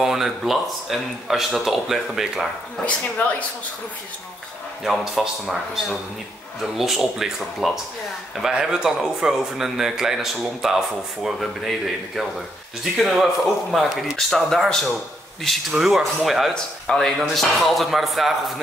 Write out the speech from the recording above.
Gewoon het blad en als je dat erop legt, dan ben je klaar. Misschien wel iets van schroefjes nog. Ja, om het vast te maken, zodat het niet er los op ligt, dat blad. Ja. En wij hebben het dan over een kleine salontafel voor beneden in de kelder. Dus die kunnen we even openmaken. Die staat daar zo. Die ziet er wel heel erg mooi uit. Alleen dan is het nog altijd maar de vraag of het